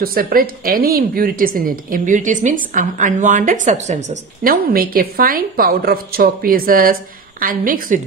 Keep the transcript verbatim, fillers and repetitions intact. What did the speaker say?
To separate any impurities in it. Impurities means unwanted substances. Now make a fine powder of chalk pieces and mix it.